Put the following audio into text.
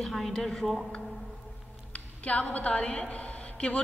Behind a rock. क्या वो बता रहे हैं कि वो